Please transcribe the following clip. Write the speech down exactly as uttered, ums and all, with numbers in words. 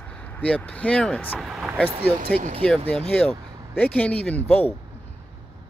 Their parents are still taking care of them. Hell, they can't even vote.